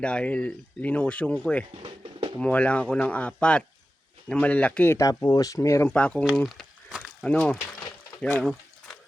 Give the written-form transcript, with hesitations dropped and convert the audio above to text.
Dahil linusong ko eh. Kumuha lang ako ng apat na malalaki. Tapos meron pa akong ano, yan oh.